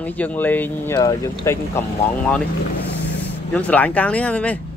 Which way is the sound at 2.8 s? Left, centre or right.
Left.